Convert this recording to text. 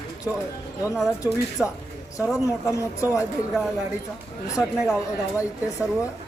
2024चा सर्वात मोठा महोत्सव आहे बैलगाडीचा. उसाटणे गावा इथे सर्व.